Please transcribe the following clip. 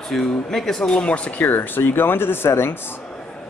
To make this a little more secure. So you go into the settings.